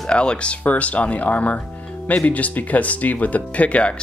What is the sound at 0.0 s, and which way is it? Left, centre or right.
Speech, centre.